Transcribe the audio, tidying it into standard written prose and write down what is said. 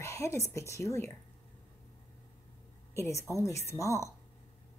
Head is peculiar. It is only small.